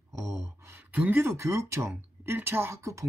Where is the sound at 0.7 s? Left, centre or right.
Right.